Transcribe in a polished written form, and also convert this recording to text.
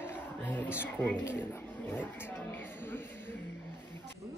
මේ ඉස්කෝලේ කියලා. රයිට්.